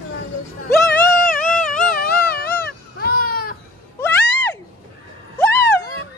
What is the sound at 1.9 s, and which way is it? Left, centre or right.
Baby cry, left.